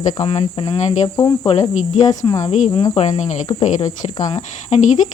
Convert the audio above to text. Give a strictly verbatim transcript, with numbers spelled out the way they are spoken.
Comment பண்ணுங்கள். And எப்பவும் போல் வித்தியாசமாகவே இவங்க குழந்தைங்களுக்கு பெயர் வச்சுருக்காங்க. அண்ட் இதுக்கு.